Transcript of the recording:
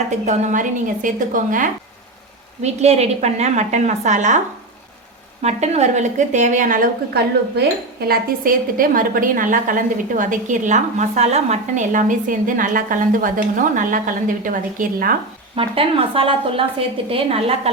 காரத்துக்கு தகுந்த மாதிரி நீங்கள் சேர்த்துக்கோங்க. வீட்டிலே ரெடி பண்ண மட்டன் மசாலா. மட்டன் வறுவலுக்கு தேவையான அளவுக்கு கல் உப்பு எல்லாத்தையும் சேர்த்துட்டு மறுபடியும் நல்லா கலந்து விட்டு வதக்கிடலாம். மசாலா மட்டன் எல்லாமே சேர்ந்து நல்லா கலந்து வதங்கணும். நல்லா கலந்து விட்டு வதக்கிடலாம். மட்டன் மசாலா தூள்லாம் சேர்த்துட்டு நல்லா